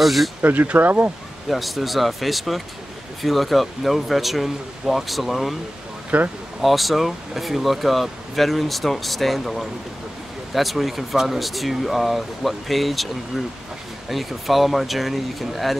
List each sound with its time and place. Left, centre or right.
0.0 s speech: centre
0.4 s speech: right
1.5 s speech: centre
6.0 s speech: right
6.6 s speech: centre